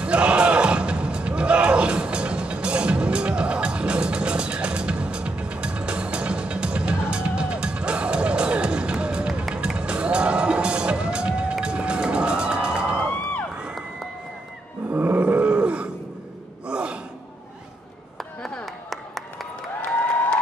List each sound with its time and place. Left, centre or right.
0.0 s music: centre
13.6 s crowd: centre
14.9 s roar: right
16.6 s gasp: centre
18.1 s chop: centre
18.9 s a sound: centre